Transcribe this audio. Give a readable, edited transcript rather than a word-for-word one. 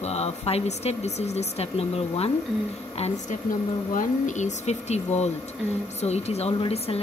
5 steps. This is the step number 1, and step number 1 is 50 volt. So it is already selected.